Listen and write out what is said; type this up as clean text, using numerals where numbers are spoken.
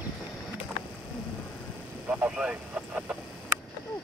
Drive safe.